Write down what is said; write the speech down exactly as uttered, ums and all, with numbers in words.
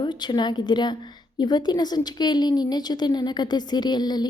ಚೆನ್ನಾಗಿದ್ದೀರಾ? ಇವತ್ತಿನ ಸಂಚಿಕೆಯಲ್ಲಿ ನಿನ್ನ ಜೊತೆ ನನ್ನ ಕತೆ ಸೀರಿಯಲಲ್ಲಿ.